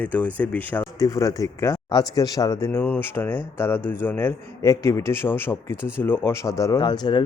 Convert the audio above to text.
হয়েছে বিশাল ত্রিপুরা থেকে। আজকের সারাদিনের অনুষ্ঠানে তারা দুজনের অ্যাক্টিভিটি সহ সবকিছু ছিল অসাধারণ। কালচারাল।